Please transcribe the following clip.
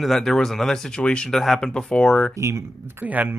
That there was another situation that happened before. He had